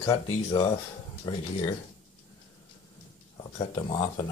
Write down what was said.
Cut these off right here. I'll cut them off and